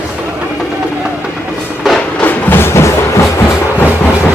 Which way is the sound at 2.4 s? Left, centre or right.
Left.